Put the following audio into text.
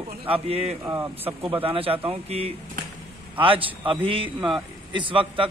आप ये सबको बताना चाहता हूँ कि आज अभी इस वक्त तक।